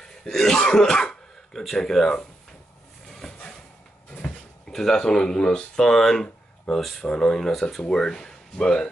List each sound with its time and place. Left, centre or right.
0.0 s throat clearing: centre
1.8 s speech: centre
3.1 s a sound: centre
4.6 s speech: centre
7.0 s speech: centre